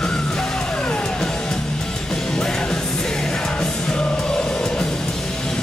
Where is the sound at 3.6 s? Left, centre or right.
Centre.